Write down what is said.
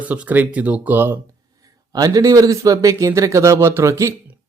Subscribe ചെയ്ത് നോക്കുക. ആന്റണി വർഗീസ് പെപ്പെ കേന്ദ്ര കഥാപാത്രമാക്കി.